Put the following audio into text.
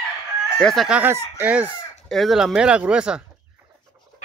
Esta caja es de la mera gruesa.